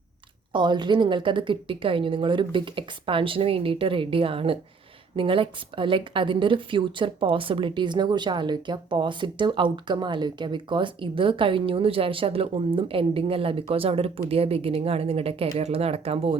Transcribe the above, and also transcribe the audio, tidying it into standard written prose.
Already നിങ്ങൾക്കത് കിട്ടിക്കഴിഞ്ഞു. നിങ്ങളൊരു big എക്സ്പാൻഷന് വേണ്ടിയിട്ട് റെഡിയാണ്. നിങ്ങൾ ലൈക്ക് അതിന്റെ ഒരു ഫ്യൂച്ചർ പോസിബിലിറ്റീസിനെ കുറിച്ച് ആലോചിക്കുക, പോസിറ്റീവ് ഔട്ട്കം ആലോചിക്കുക. Because ഇത് കഴിഞ്ഞു എന്ന് വിചാരിച്ചാൽ അതിൽ ഒന്നും എൻഡിങ് അല്ല. Because അവിടെ ഒരു പുതിയ ബിഗിനിങ് ആണ് നിങ്ങളുടെ കരിയറിൽ നടക്കാൻ പോകുന്നത്.